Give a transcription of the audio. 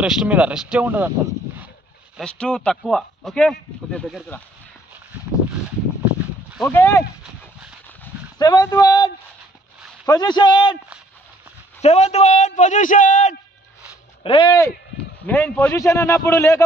Rest మీద రెస్టే ఉండదు అసలు, రెస్ట్ తక్కువ. ఓకే, కొద్దిగా దగ్గరికి రా. Okay, seventh one position, seventh one position. రే నేను పొజిషన్ అన్నప్పుడు లేక.